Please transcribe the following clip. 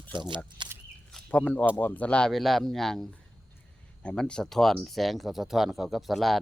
12 หลัก เพราะมันอ้อมศาลา เวลามันย่าง ให้มันสะท้อนแสงเข้า สะท้อนเข้ากับศาลา